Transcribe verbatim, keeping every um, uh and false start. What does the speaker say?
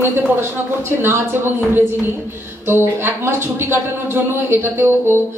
পড়াশোনা করছে নাচ এবং ইংরেজি নিয়ে। তো এক মাস ছুটি কাটানোর জন্য এটাতেও ও।